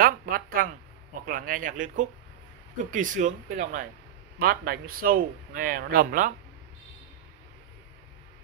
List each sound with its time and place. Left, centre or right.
0.0 s a man's voice: right